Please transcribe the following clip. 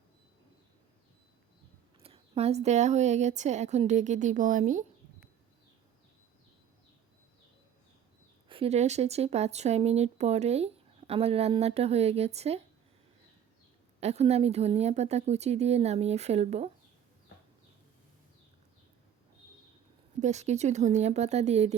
মাছ দেয়া হয়ে গেছে, এখন ঢেকে দিব আমি। ফিরে এসেছি 5-6 মিনিট পরেই আমার রান্নাটা হয়ে গেছে। এখন আমি ধনিয়া পাতা কুচি দিয়ে নামিয়ে ফেলবো। বেশ কিছু ধনিয়া পাতা দিয়ে।